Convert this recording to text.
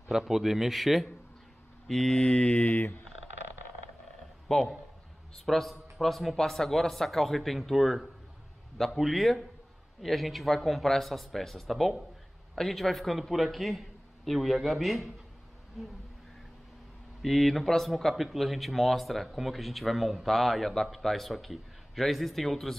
Para poder mexer. E bom, próximo passo agora é sacar o retentor da polia e a gente vai comprar essas peças, tá bom? A gente vai ficando por aqui, eu e a Gabi. E no próximo capítulo a gente mostra como que a gente vai montar e adaptar isso aqui. Já existem outros